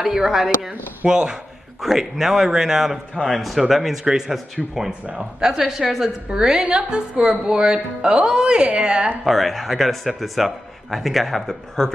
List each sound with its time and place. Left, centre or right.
0.0 s a woman's voice: centre
1.0 s a woman's voice: centre
9.2 s a man's voice: centre